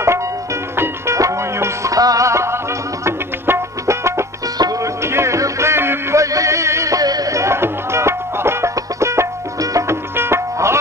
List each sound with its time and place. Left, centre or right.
0.7 s music: right
6.2 s music: right